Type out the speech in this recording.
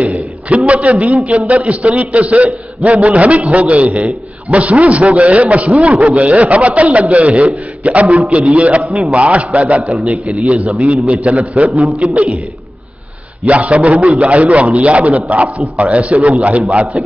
हैं, खिदमत दीन के अंदर इस तरीके से वो मुनहमिक हो गए हैं, मसरूफ हो गए हैं, मशगूल हो गए हैं, हमतन लग गए हैं कि अब उनके लिए अपनी माश पैदा करने के लिए ज़मीन में चलत फिरत मुमकिन नहीं है। या सबहुमुल जाहिल अग़निया मिन तअफ़्फ़ुफ़, और ऐसे लोग जाहिर बात है।